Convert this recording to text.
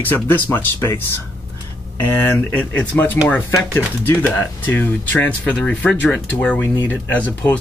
Up this much space. And it's much more effective to do that, to transfer the refrigerant to where we need it, as opposed